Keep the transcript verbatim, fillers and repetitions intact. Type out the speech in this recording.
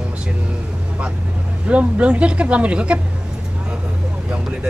Mesin empat. Belum belum juga tuh, Kep, lama juga, Kep. Uh, yang beli.